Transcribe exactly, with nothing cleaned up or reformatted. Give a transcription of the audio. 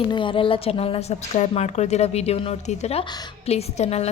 ಇನ್ನು ಯಾರೆಲ್ಲ ಚಾನಲ್ನ ಸಬ್ಸ್ಕ್ರೈಬ್ ಮಾಡ್ಕೊಳ್ದಿರ ವೀಡಿಯೋ ನೋಡ್ತಿದ್ದೀರಾ, ಪ್ಲೀಸ್ ಚಾನಲ್ನ.